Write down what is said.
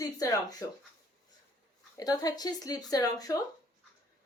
স্লিভসের অংশ, এটা থাকছে স্লিভসের অংশ।